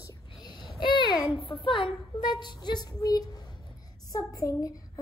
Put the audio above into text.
And for fun, let's just read something.